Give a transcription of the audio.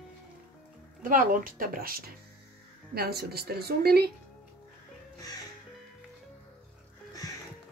Dva lončeta brašna. Nadam se da ste razumeli.